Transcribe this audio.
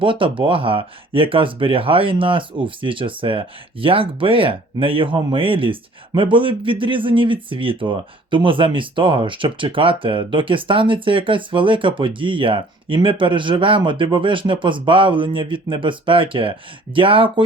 Бога, яка зберігає нас у всі часи. Якби не його милість, ми були б відрізані від світу. Тому замість того, щоб чекати, доки станеться якась велика подія, і ми переживемо дивовижне позбавлення від небезпеки, дякуй.